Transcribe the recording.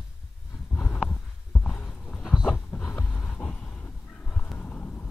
(no speech)